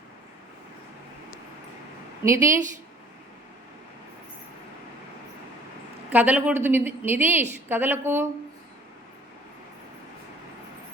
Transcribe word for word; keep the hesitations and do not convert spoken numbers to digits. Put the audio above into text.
Nitish, కదలకూడదు. Nitish, కదలకు.